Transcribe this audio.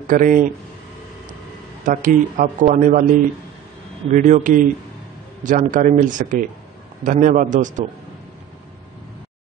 करें ताकि आपको आने वाली वीडियो की जानकारी मिल सके। धन्यवाद दोस्तों।